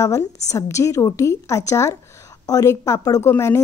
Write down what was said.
चावल, सब्जी, रोटी, अचार और एक पापड़ को मैंने।